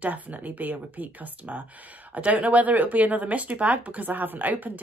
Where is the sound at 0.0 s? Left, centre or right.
Right.